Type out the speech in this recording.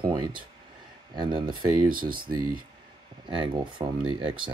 Point, and then the phase is the angle from the x.